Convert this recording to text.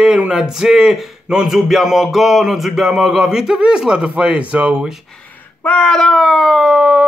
1-0, non subiamo gol, non subiamo gol. Avete visto la difesa oggi? Vado!